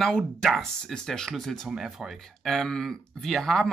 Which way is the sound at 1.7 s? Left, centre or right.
Centre.